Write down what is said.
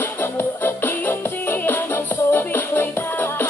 Amor que um dia não soube cuidar.